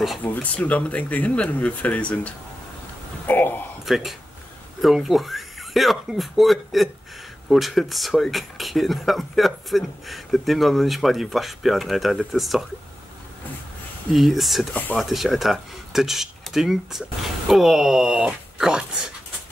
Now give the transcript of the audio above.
Wo willst du damit eigentlich hin, wenn wir fertig sind? Oh, weg. Irgendwo, irgendwo hin, wo das Zeug keiner mehr findet. Das nehmen doch noch nicht mal die Waschbären, Alter. Das ist doch... I, ist das abartig, Alter. Das stinkt. Oh Gott.